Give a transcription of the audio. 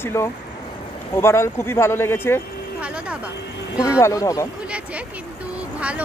ছিল। ওভারঅল খুবই ভালো লেগেছে। ভালো ধাবা, খুবই ভালো ধাবা খুলেছে, কিন্তু ভালো।